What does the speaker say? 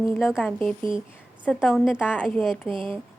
ညီလုပ်ကိုင်ပေးပြီး13နှစ်သားအရွယ်တွင်။